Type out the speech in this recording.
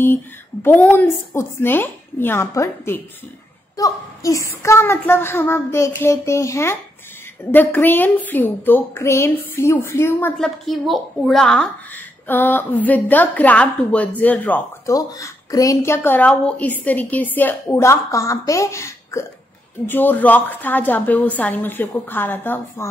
Bones उसने यहाँ पर देखी। तो इसका मतलब हम अब देख लेते हैं the crane flew. तो crane flew, flew मतलब कि वो उड़ा with the crab towards the rock. तो क्रेन क्या करा, वो इस तरीके से उड़ा, कहाँ पे, जो रॉक था जहाँ पे वो सारी मछलियों को खा रहा था वहां।